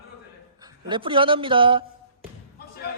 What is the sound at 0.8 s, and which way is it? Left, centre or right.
Speech, centre.